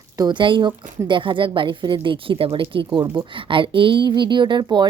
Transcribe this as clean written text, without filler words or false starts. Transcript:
তো যাই হোক, দেখা যাক, বাড়ি ফিরে দেখি তারপরে কী করব। আর এই ভিডিওটার পর।